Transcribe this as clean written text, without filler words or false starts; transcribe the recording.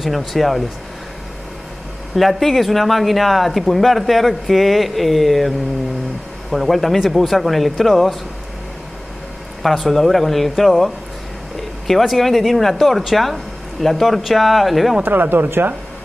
Inoxidables. La TIG es una máquina tipo inverter que, con lo cual también se puede usar con electrodos, para soldadura con electrodo, que básicamente tiene una torcha. La torcha, les voy a mostrar la torcha.